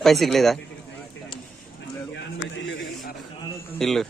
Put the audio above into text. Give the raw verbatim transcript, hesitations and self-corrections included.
స్పైసీకి లేదా ఇల్లు.